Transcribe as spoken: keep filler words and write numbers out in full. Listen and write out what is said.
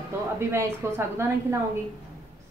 तो अभी मैं इसको साबुदाना खिलाऊंगी।